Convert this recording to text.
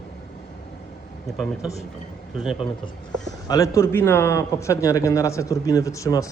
Nie pamiętasz? Już nie pamiętasz. Ale turbina, poprzednia regeneracja turbiny wytrzyma.